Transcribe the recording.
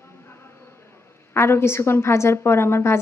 আরও কিছুক্ষণ ভাজার পর আমার ভাজা।